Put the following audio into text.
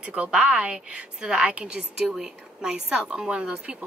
To go buy so that I can just do it myself. I'm one of those people.